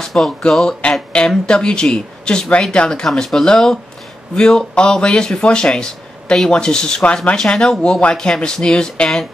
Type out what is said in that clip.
Go at MWG. Just write down the comments below. View all videos before sharing. That you want to subscribe to my channel, Worldwide Campus News and